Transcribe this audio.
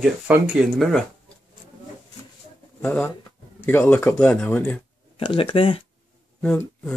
Get funky in the mirror. Like that. You got to look up there now, haven't you? Got to look there. No.